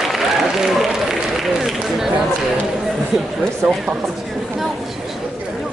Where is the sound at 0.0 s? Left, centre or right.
Centre.